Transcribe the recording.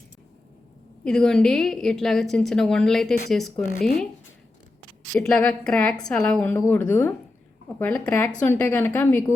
ఇదిగోండి, ఇట్లాగా చిన్న చిన్న ఉండలు అయితే చేసుకోండి. ఇట్లాగా క్రాక్స్ అలా ఉండకూడదు. ఒకవేళ క్రాక్స్ ఉంటే కనుక మీకు.